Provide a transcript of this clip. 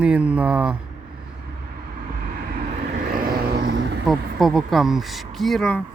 По бокам шкіра.